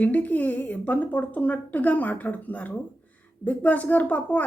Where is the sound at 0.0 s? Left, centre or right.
Left.